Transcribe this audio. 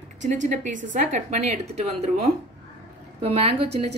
சின்ன சின்ன பீசஸாக கட் பண்ணி எடுத்துகிட்டு வந்துடுவோம். இப்போ மேங்கோ சின்ன சின்ன